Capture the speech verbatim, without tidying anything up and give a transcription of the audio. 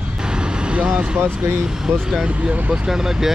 यहाँ आसपास कहीं बस स्टैंड भी है, बस स्टैंड में गया।